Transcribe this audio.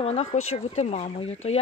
Вона хоче бути мамою. То я